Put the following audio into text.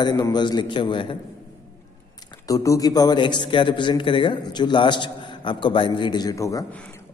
सारे नंबर्स लिखे हुए हैं। तो 2 की पावर x क्या रिप्रेजेंट करेगा, जो लास्ट आपका बाइनरी डिजिट होगा।